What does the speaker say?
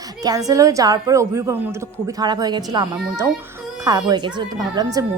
Cancel হয়ে যাওয়ার পরে অভিরূপার মনটা তো খুবই খারাপ হয়ে গেছিলো, আমার মনটাও খারাপ হয়ে গেছিলো। তো ভাবলাম যে